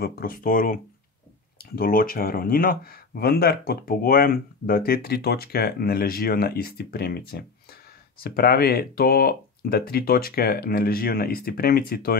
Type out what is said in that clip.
V prostoru določajo ravnino, vendar pod pogojem, da te tri točke ne ležijo na isti premici. Se pravi, to, da tri točke ne ležijo na isti premici, to